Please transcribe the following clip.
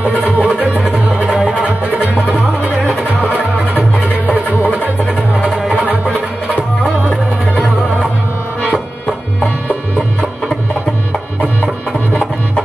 छोड़ चला गया।